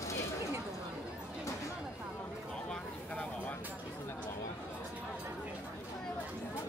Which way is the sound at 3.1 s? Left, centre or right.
Left.